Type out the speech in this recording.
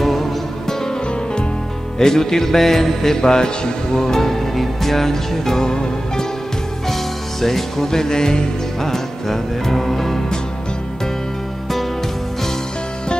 E inutilmente baci tuoi rimpiangerò, se come lei ma t'amerò.